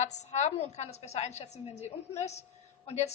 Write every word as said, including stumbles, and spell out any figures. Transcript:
Platz haben und kann es besser einschätzen, wenn sie unten ist. Und jetzt